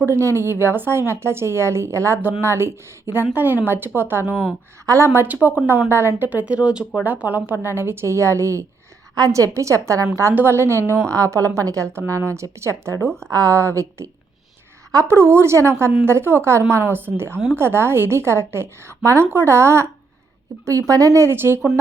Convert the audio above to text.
నేను ఈ వ్యవసాయం ఎట్లా చేయాలి, ఎలా దున్నాలి, ఇదంతా నేను మర్చిపోతాను. అలా మర్చిపోకుండా ఉండాలంటే ప్రతిరోజు కూడా పొలం పనులు అనేవి చెయ్యాలి అని చెప్పి చెప్తాడనమాట. అందువల్లే నేను ఆ పొలం పనికి వెళ్తున్నాను అని చెప్పి చెప్తాడు ఆ వ్యక్తి. అప్పుడు ఊరు జనం అందరికీ ఒక అనుమానం వస్తుంది. అవును కదా, ఇది కరెక్టే, మనం కూడా ఈ పని అనేది చేయకుండా.